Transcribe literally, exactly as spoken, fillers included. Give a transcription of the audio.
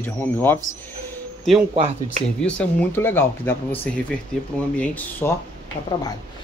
De home office, ter um quarto de serviço é muito legal, que dá para você reverter para um ambiente só para trabalho.